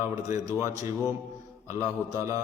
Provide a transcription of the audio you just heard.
அல்லாஹ்விடத்திலே துவா செய்வோம். அல்லாஹு தாலா.